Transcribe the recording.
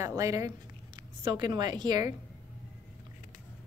That lighter, soaking wet here.